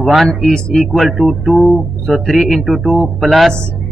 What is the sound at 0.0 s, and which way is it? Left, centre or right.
A man's voice, centre.